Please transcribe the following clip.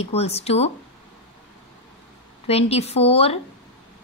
Equals to 24.